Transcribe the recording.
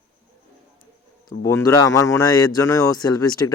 বন্ধুরা, আমার মনে হয় এর জন্যই ও সেলফি স্টিকটা।